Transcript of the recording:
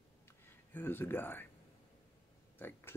It was a guy that.